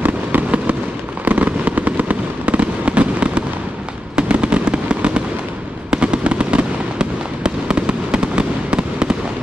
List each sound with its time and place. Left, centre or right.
0.0 s fireworks: right